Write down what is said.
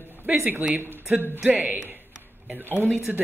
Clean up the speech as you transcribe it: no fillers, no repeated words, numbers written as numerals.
Basically, today, and only today,